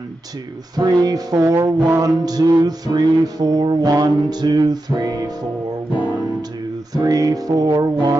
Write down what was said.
2, 3, 4, 1, 2, 3, 4, 1, 2, 3, 4, 1, 2, 3, 4, 1.